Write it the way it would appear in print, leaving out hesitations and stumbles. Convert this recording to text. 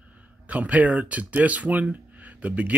Compared to this one, the